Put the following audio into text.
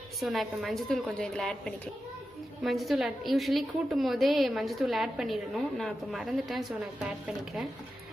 So நான் இப்போ மஞ்சத்தூள் கொஞ்சம் இதில் ஆட் பண்ணிக்கலாம். மஞ்சத்தூள் யூஸ்வலி கூட்டும் போதே மஞ்சத்தூள் ஆட் பண்ணிடணும். நான் இப்போ மறந்துட்டேன். ஸோ நான் இப்போ ஆட் பண்ணிக்கிறேன்.